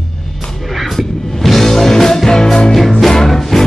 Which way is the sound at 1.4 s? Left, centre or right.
Centre.